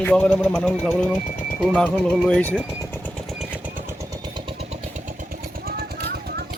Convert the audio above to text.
কাৰণে মানে মানুহ যাবলৈ সৰু নাওখন লগত লৈ আহিছে।